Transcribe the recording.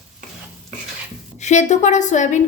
সেদ্ধ করা সয়াবিন।